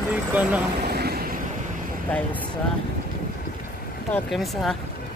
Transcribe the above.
Hindi ko na tayo sa takot kami sa.